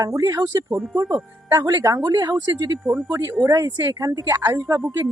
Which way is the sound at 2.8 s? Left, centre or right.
Right.